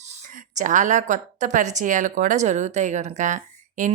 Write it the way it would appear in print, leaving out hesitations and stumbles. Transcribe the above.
చాలా కొత్త పరిచయాలు కూడా జరుగుతాయి కనుక.